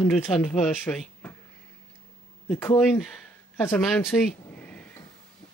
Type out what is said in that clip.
100th anniversary. The coin has a Mountie.